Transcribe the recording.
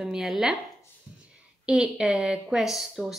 ml e questo.